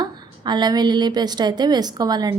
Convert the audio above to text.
అల్లం వెల్లుల్లి పేస్ట్ అయితే వేసుకోవాలండి.